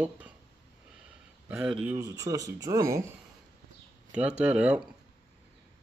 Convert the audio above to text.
I had to use a trusty Dremel. Got that out.